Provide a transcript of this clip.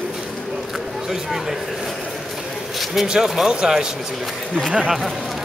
Zo is hij weer netjes. Dan moet je hem zelf omhoog hijsen natuurlijk. Ja.